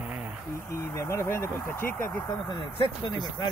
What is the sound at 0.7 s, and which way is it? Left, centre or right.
Speech, left.